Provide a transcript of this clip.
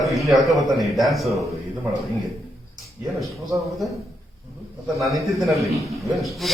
ಇಲ್ಲಿ ಎಳ್ಕೊ ಬರ್ತಾನೆ, ಡ್ಯಾನ್ಸ್ ಇದು ಮಾಡೋದು ಹಿಂಗೆ, ಏನು ಇಷ್ಟು ಲೂಸ್ ಆಗ್ಬಿಡುತ್ತೆ ಅಂತ ನಾನು ನಿಂತಿರ್ತೀನಿ ಅಲ್ಲಿ, ಏನು ಇಷ್ಟು.